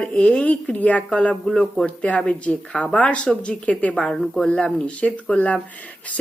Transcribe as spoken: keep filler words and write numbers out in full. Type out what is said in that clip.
এই ক্রিয়াকলাপগুলো করতে হবে। যে খাবার সবজি খেতে বারণ করলাম, নিষেধ করলাম।